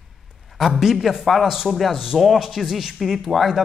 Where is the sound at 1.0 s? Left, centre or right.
Centre.